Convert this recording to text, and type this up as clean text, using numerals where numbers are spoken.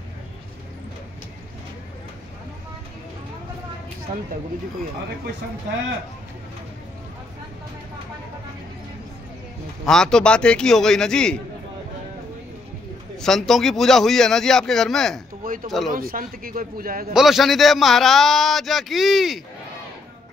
संत है गुरु जी कोई। अरे कोई संत है। हाँ तो बात एक ही हो गई ना जी, संतों की पूजा हुई है ना जी आपके घर में? तो वही तो बोल रहा हूँ, संत की कोई पूजा है। बोलो शनिदेव महाराज की।